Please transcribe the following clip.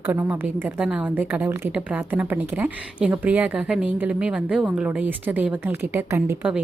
இருக்கணும் அப்படிங்கிறத நான் வந்து கடவுள்கிட்ட பிரார்த்தனை பண்ணிக்கிறேன். எங்கள் பிரியாக்காக நீங்களுமே வந்து உங்களோட இஷ்ட தெய்வங்கள் கிட்ட கண்டிப்பாக.